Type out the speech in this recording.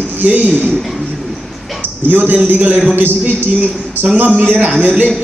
यही youth and legal एडभोकेसीकै टिमसँग मिलेर हामीहरूले।